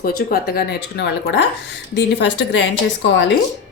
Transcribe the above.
కొత్తగా నేర్చుకునే వాళ్ళు కూడా దీన్ని ఫస్ట్ గ్రైండ్ చేసుకోవాలి.